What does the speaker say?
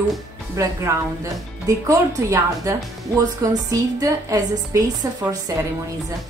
Background. The courtyard was conceived as a space for ceremonies.